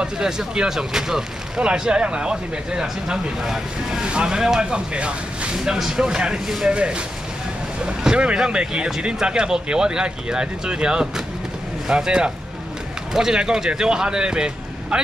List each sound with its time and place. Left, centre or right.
0.0 s speech: centre
1.6 s speech: right
4.0 s speech: right
5.6 s speech: centre
6.4 s speech: centre
6.7 s speech: right